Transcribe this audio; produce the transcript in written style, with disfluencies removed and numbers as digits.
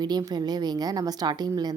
Medium ஃப்ளேம்லேயே வைங்க. நம்ம ஸ்டார்டிங்லேருந்து.